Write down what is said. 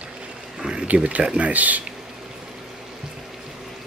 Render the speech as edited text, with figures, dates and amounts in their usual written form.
And give it that nice.